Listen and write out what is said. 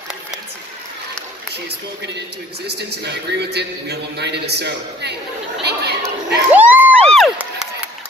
Very fancy. She has spoken it into existence, and I agree with it, and we will knight it as so. Right. Thank you. Yeah.